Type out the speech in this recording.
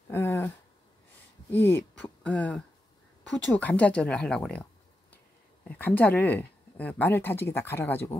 이 부추 감자전을 하려고 그래요. 감자를 마늘 다지게 다 갈아가지고.